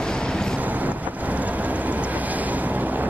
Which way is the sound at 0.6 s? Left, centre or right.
Right.